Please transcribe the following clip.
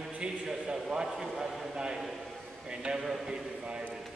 Teach us that what you have united may never be divided.